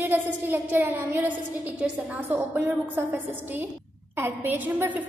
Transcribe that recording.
SST lecture and I am your SST teacher Sana. So open your books of SST at page number